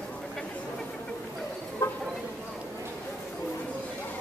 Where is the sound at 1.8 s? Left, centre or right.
Left.